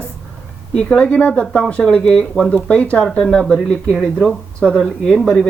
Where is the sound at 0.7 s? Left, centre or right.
Centre.